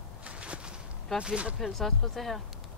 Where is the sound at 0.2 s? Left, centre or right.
Centre.